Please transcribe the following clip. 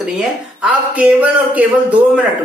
नहीं है। आप केवल और केवल 2 मिनट।